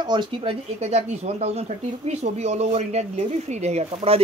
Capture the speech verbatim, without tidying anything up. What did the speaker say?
और इसकी प्राइस एक हज़ार तीस, one thousand thirty rupees, वो भी all over India delivery free रहेगा। कपड़ा।